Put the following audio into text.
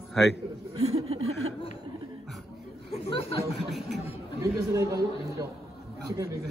はい。勉強すればよ、勉強。しっかり勉強。